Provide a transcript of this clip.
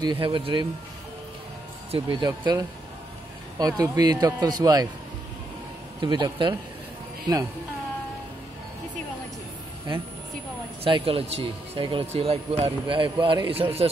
Do you have a dream to be doctor or to be doctor's wife? To be doctor? No. Psychology. Eh? Psychology. Psychology. Psychology like Bu Ari. Bu Ari is also.